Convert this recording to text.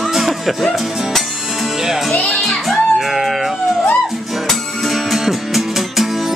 Yeah. Yeah.